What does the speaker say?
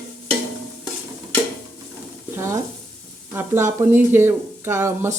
हा आपला आपण हे का.